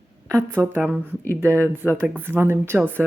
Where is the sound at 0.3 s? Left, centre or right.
Right.